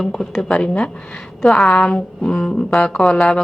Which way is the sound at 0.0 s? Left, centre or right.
Centre.